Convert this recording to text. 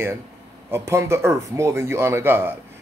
upon the earth more than you honor God.